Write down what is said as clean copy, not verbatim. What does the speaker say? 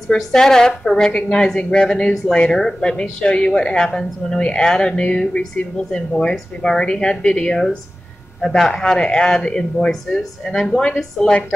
We're set up for recognizing revenues later. Let me show you what happens when we add a new receivables invoice. We've already had videos about how to add invoices, and I'm going to select